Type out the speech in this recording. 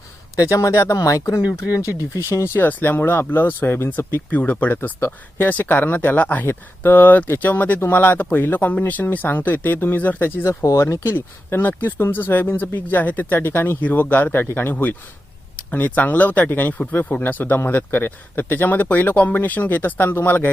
त्याच्यामध्ये आता मायक्रोन्युट्रियंटची डिफिशियन्सी असल्यामुळं आपलं सोयाबीनचं पीक पिवळं पडत असतं. हे असे कारणं त्याला आहेत. तर त्याच्यामध्ये तुम्हाला आता पहिलं कॉम्बिनेशन मी सांगतोय, ते तुम्ही जर त्याची जर फवारणी केली तर नक्कीच तुमचं सोयाबीनचं पीक जे आहे ते त्या ठिकाणी हिरवंगार त्या ठिकाणी होईल आणि चांगलं त्या ठिकाणी फुटवे फोडण्यासुद्धा मदत करेल. तर त्याच्यामध्ये पहिलं कॉम्बिनेशन घेत असताना तुम्हाला घ्यायचं.